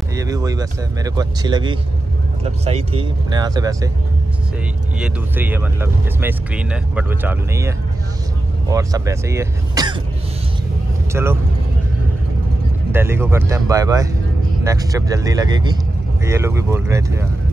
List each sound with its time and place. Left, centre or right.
0.1 s speech: centre
4.9 s speech: centre
11.2 s speech: centre
12.9 s speech: centre